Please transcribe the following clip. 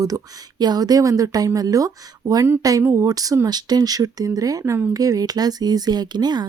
ಯಾವುದೇ ಒಂದು ಟೈಮಲ್ಲೂ one time oats must and should ತಿಂದರೆ ನಮಗೆ ವೆಯ್ಟ್ ಲಾಸ್ ಈಸಿಯಾಗಿಯೇ.